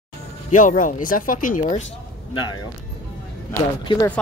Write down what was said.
Yo, bro, is that fucking yours? Nah, yo. Nah. Yo, people are.